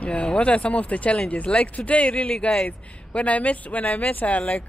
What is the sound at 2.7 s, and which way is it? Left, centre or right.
Speech, left.